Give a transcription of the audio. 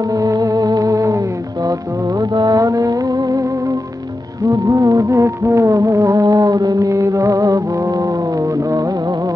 শতদলে শুধু দেখো মোর নীরব।